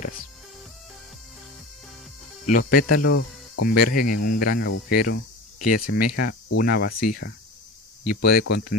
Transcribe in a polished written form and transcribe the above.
Los pétalos convergen en un gran agujero que asemeja una vasija y puede contener.